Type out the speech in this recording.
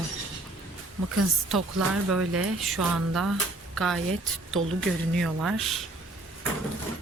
Bakın stoklar böyle şu anda gayet dolu görünüyorlar.